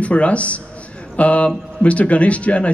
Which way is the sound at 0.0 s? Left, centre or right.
Left.